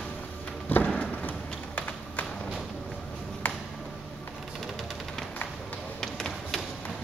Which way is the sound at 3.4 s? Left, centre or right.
Left.